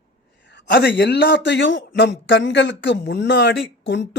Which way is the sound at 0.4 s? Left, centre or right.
Left.